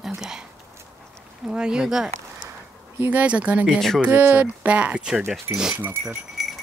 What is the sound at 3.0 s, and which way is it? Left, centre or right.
Speech, right.